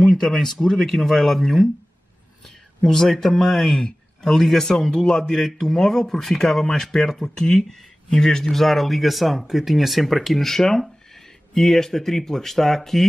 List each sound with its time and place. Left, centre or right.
0.0 s a man's voice: centre